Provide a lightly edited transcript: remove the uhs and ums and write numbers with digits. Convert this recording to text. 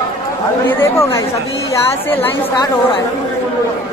ये देखो गाइस, अभी यहाँ से लाइन स्टार्ट हो रहा है।